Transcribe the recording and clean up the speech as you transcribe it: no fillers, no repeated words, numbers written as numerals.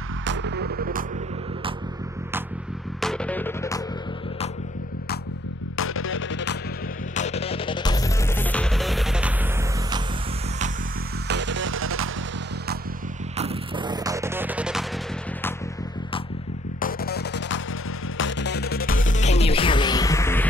Can you hear me?